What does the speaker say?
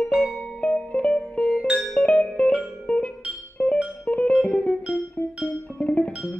(no speech)